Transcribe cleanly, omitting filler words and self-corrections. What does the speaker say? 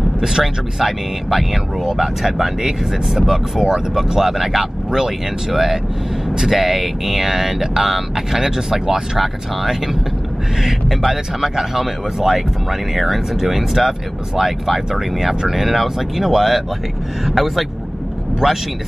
The Stranger Beside Me by Ann Rule about Ted Bundy, because it's the book for the book club, and I got really into it today, and I kind of just like lost track of time. And by the time I got home, it was like, from running errands and doing stuff, it was like 5:30 in the afternoon, and I was like, you know what? Like, I was like rushing to